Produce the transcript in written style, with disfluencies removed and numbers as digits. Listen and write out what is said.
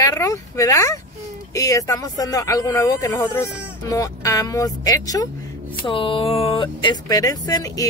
Carro, ¿verdad? Y estamos haciendo algo nuevo que nosotros no hemos hecho. So, espérense y